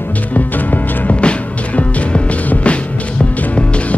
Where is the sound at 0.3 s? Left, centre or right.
Left.